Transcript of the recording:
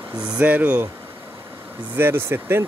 0,070.